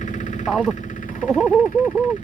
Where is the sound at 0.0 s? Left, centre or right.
Left.